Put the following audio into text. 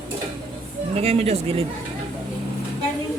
Lagay mo dyan sa gilid.